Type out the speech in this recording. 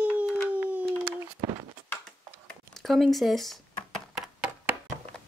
Coming, sis.